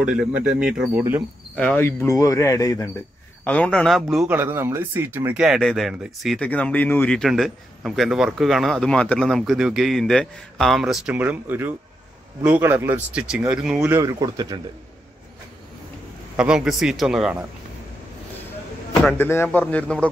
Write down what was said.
ബോർഡിലും മറ്റേ മീറ്റർ ബോർഡിലും ഈ ബ്ലൂ അവർ ആഡ് ചെയ്തിട്ടുണ്ട്. അതുകൊണ്ടാണ് ആ ബ്ലൂ കളർ നമ്മൾ സീറ്റുമേക്ക് ആഡ് ചെയ്തത്. സീറ്റൊക്കെ നമ്മൾ ഇന്ന് ഊരിയിട്ടുണ്ട്. നമുക്ക് അതിന്റെ വർക്ക് കാണാം. അത് മാത്രമല്ല, നമുക്ക് നോക്കിയാൽ ഇതിന്റെ ആം റെസ്റ്റുമ്പോഴും ഒരു ബ്ലൂ കളറിലൊരു സ്റ്റിച്ചിങ്, ഒരു നൂല് അവർ കൊടുത്തിട്ടുണ്ട്. അപ്പോൾ നമുക്ക് സീറ്റ് ഒന്ന് കാണാം. ഫ്രണ്ടിൽ ഞാൻ പറഞ്ഞിരുന്നു ഇവിടെ.